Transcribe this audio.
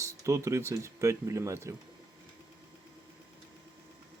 135 мм.